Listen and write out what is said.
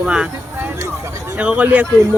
มา แล้วเขาก็เรียกกู